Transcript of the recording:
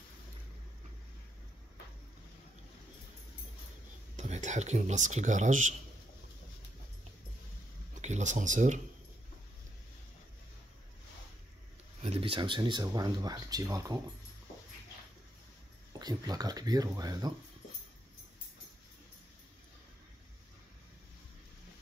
بطبيعة الحال كاين بلاصتك في الكراج، كاين l'ascenseur. هاد البيت عاوتاني تا هو عنده واحد ال petit balcon، وكاين بلاكار كبير هو هذا.